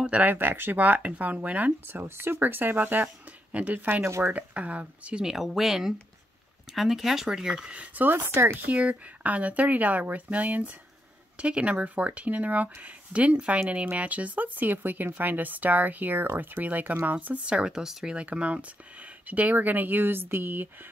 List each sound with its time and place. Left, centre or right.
0.0 s speech: right
1.9 s speech: right
5.2 s speech: centre
8.1 s speech: right
8.6 s speech: right